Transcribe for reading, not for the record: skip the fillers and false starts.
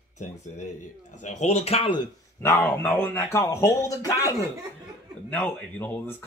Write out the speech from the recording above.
Tank said, hey. I said, hold the collar. No, I'm not holding that collar. Hold the collar. No, if you don't hold this